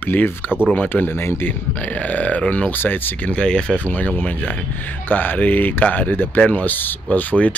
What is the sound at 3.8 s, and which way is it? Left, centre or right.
Speech, left.